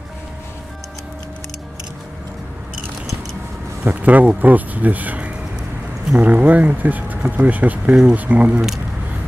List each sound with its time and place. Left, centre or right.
3.8 s speech: right